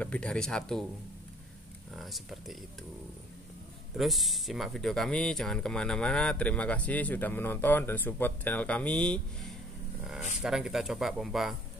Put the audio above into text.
Lebih dari satu. Nah, seperti itu. Terus simak video kami, jangan kemana-mana. Terima kasih sudah menonton dan support channel kami. Nah, sekarang kita coba pompa.